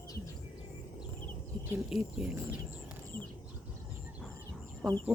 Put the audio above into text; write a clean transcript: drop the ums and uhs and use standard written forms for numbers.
Ipil-ipil. Pang.